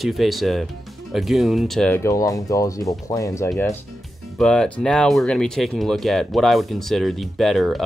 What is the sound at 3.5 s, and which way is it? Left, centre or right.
Speech, centre.